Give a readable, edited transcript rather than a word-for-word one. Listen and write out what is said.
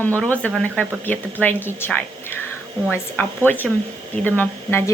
Морозива, нехай поп'є тепленький чай. Ось, а потім підемо на.